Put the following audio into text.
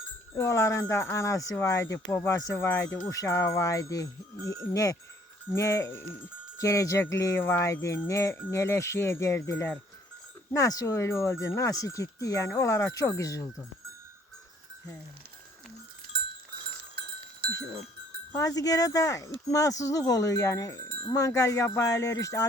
Onların da anası vardı, babası vardı, uşağı vardı. Ne gelecekliği vardı, neler şey ederdiler. Nasıl öyle oldu, nasıl gitti yani onlara çok üzüldüm. He. İşte bazı kere de ikmalsızlık oluyor yani. Mangal yaparlar işte.